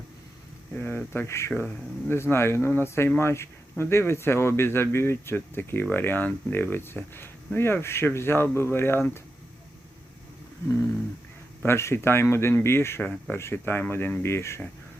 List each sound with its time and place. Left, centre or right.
0.7 s speech: left
11.6 s speech: left